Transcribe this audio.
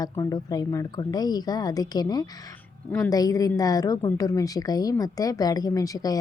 ಹಾಕ್ಕೊಂಡು ಫ್ರೈ ಮಾಡಿಕೊಂಡೆ. ಈಗ ಅದಕ್ಕೇ ಒಂದು 5ರಿಂದ 6 ಗುಂಟೂರು ಮೆಣಸಿನ್ಕಾಯಿ ಮತ್ತು ಬ್ಯಾಡಗಿ ಮೆಣಸಿನ್ಕಾಯಿ.